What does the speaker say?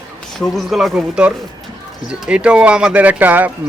সবুজ গলা কবুতর, যে এটাও আমাদের একটা।